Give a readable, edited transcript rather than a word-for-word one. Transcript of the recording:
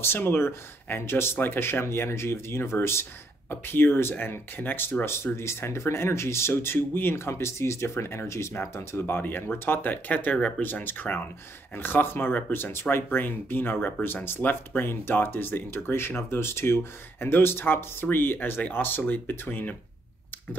Similar, and just like Hashem, the energy of the universe, appears and connects through us through these 10 different energies, so too we encompass these different energies mapped onto the body. And we're taught that Keter represents crown, and Chachma represents right brain, Bina represents left brain, Dot is the integration of those two, and those top three, as they oscillate between the